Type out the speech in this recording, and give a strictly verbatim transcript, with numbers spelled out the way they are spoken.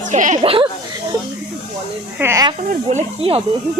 হ্যাঁ, এখন আর বলে কি হবে?